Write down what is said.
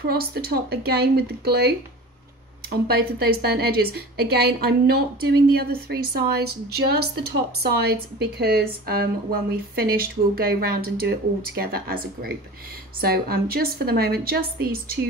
Across the top again with the glue on both of those burnt edges. Again, I'm not doing the other three sides, just the top sides, because when we've finished, we'll go round and do it all together as a group. So just for the moment, just these two.